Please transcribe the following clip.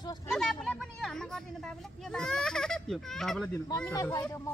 ल बाबुलाई पनि यो हाममा गरिदिनु, बाबुलाई यो बाबुलाई। यो बाबालाई दिनु। मम्मीलाई खुवाइदेऊ।